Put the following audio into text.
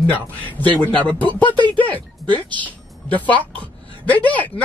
No, they would never. But they did, bitch. The fuck? They did.